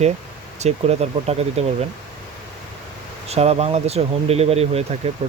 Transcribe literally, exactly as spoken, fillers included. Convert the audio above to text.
Check করে তারপর টাকা দিতে পারবেন। সারা বাংলাদেশে হোম ডেলিভারি হয়ে থাকে।